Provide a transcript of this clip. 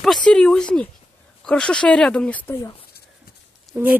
Посерьезней. Хорошо, что я рядом не стоял. У меня.